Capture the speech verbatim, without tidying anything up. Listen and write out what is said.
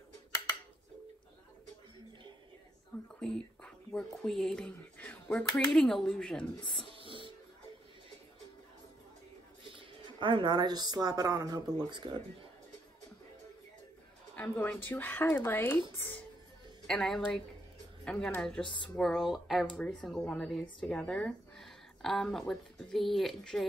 We're, cre we're creating, we're creating illusions. I'm not, I just slap it on and hope it looks good. I'm going to highlight, and I like, I'm gonna just swirl every single one of these together um, with the J.